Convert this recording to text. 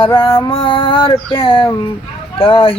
আমার প্রেম।